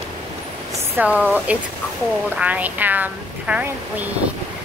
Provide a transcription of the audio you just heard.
So it's cold. I am currently